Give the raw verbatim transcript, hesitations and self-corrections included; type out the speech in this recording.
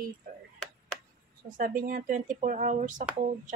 So, sabi niya twenty-four hours sa cold.